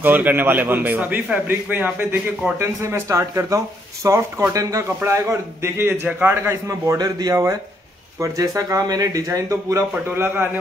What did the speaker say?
Cover करने वाले one by one. सभी फैब्रिक पे यहाँ पे देखिए कॉटन से मैं स्टार्ट करता हूँ। सॉफ्ट कॉटन का कपड़ा आएगा और देखिए ये जैकार्ड का इसमें बॉर्डर दिया हुआ है, पर जैसा कहा मैंने डिजाइन तो पूरा पटोला का आने।